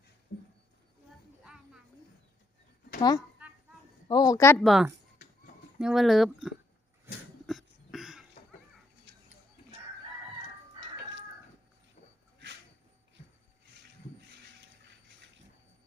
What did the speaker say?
ฮะ โอ้ ออกัสบ่ นึกว่าเลิฟ